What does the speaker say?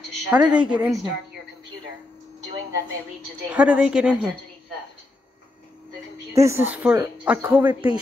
How did they get in here? How did they get in here? This is for a COVID patient.